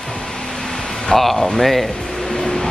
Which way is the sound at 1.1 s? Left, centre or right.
Centre.